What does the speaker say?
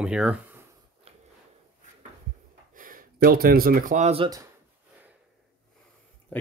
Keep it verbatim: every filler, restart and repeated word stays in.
Here. Built-ins in the closet.